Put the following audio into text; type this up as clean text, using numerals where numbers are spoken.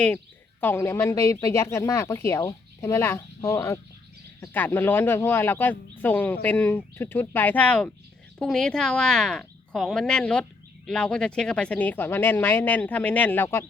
กล่องเนี่ยมันไปยัดกันมากป้าเขียวใช่ไหมล่ะเพราะ อากาศมันร้อนด้วยเพราะว่าเราก็ส่งเป็นชุดๆไปถ้าพรุ่งนี้ถ้าว่าของมันแน่นรถเราก็จะเช็คกับไปรษณีย์ก่อนว่าแน่นไหมแน่นถ้าไม่แน่นเราก็